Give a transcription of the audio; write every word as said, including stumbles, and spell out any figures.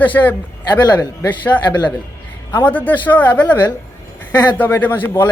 দেশে অ্যাভেলেবেল, বেশ্যা অ্যাভেলেবেল, আমাদের দেশেও অ্যাভেলেবেল, হ্যাঁ, তবে এটা মানুষ বলে।